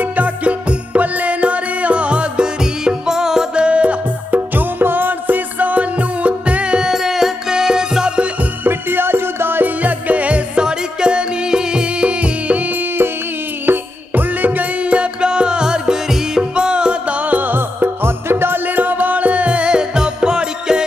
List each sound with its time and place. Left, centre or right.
0.0 s music: right; by 3.6 s centre
3.6 s music: right
4.3 s music: right
6.9 s music: centre
8.6 s music: right
9.8 s music: right
10.6 s music: right
13.7 s music: right
14.8 s music: right
17.2 s music: right
18.8 s music: right